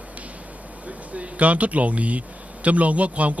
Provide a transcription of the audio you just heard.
การทดลองนี้จำลองว่าความ